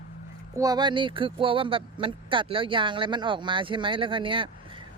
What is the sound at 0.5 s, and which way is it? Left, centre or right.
Speech, centre.